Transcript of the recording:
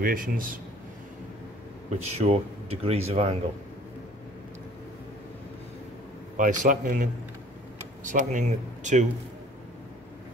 Which show degrees of angle. By slackening the two